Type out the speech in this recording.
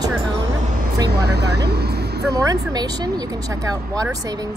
Your own rainwater garden. For more information, you can check out watersavings.